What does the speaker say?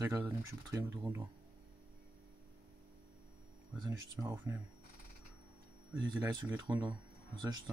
Regler, dann nehme ich die Batterien wieder runter. Weil sie nichts mehr aufnehmen. Also die Leistung geht runter von 16.